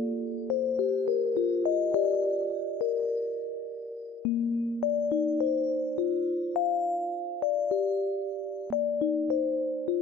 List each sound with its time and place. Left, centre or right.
1.9 s music: left
6.5 s music: centre